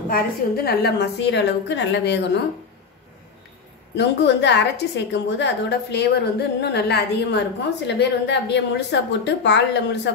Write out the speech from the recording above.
அரிசி வந்து நல்லா மசிகிற அளவுக்கு நல்லா வேகணும். நொங்கு வந்து அரைச்சி சேர்க்கும் போது அதோட ஃப்ளேவர் வந்து இன்னும் நல்லா அதிகமாக இருக்கும். சில பேர் வந்து அப்படியே முழுசாக போட்டு பாலில் முழுசாக.